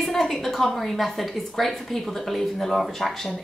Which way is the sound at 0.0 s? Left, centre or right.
Centre.